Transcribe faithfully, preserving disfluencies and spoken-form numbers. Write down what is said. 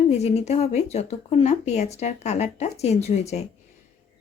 ভেজে নিতে হবে যতক্ষণ না পেঁয়াজটার কালারটা চেঞ্জ হয়ে যায়।